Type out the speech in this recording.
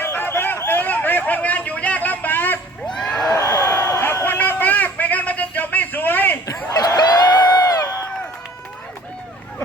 มาเพิ่มเติมให้คนงานอยู่ยากลำบาก ขอบคุณมากๆไม่งั้นมันจะจบไม่สวย